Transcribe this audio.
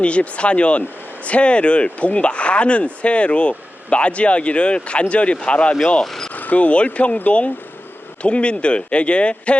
2024년 새해를 복 많은 새해로 맞이하기를 간절히 바라며 그 월평동 동민들에게 새해